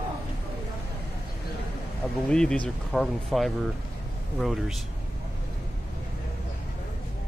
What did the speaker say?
I believe these are carbon fiber rotors.